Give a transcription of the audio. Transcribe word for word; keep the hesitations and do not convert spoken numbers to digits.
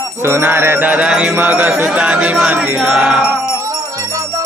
सोनाऱ्या दादानी मग सुतानी मान दिला.